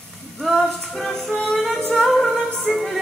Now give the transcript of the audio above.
Дождь прошел на черном стекле.